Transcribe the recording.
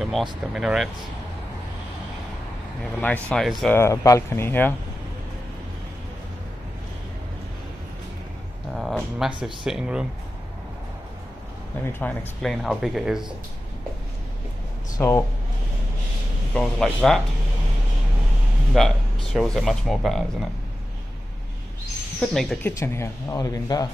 The mosque, the minarets. We have a nice size balcony here. Massive sitting room. Let me try and explain how big it is. So it goes like that. That shows it much more better, isn't it? You could make the kitchen here. That would have been better.